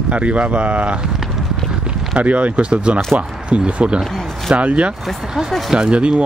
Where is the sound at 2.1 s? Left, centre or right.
Right.